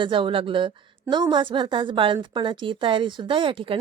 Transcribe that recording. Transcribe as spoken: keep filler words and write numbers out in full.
जाऊ लागलं. नऊ मास भरताच बाळंतपणाची तयारी सुद्धा या ठिकाणी.